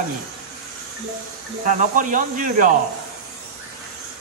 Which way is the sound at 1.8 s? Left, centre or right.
Right.